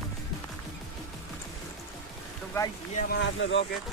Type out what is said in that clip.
तो गाइस ये हमारे हाथ में रॉकेट।